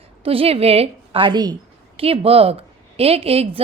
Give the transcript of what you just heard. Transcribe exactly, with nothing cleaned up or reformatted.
तुझी वेळ आली की बघ, एक एक.